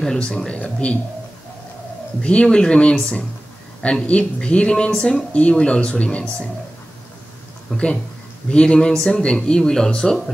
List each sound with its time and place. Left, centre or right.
0.0 s speech: centre
2.2 s speech: centre
7.7 s speech: left